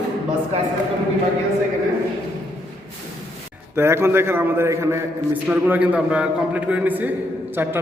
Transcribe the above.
বাস কাজ কতটুকু বাকি আছে এখানে। তো এখন দেখেন আমাদের এখানে মিসমারগুলো কিন্তু আমরা কমপ্লিট করে নিছি, চারটা।